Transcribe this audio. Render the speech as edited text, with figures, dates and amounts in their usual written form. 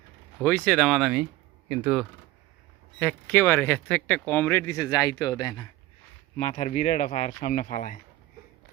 হইছে দামাদামি, কিন্তু একেবারে এত একটা কম রেট দিছে, যাইতেও দেয় না। মাথার বিড়াটা পায়ের সামনে ফালায়।